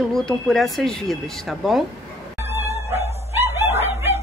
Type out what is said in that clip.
Lutam por essas vidas, tá bom?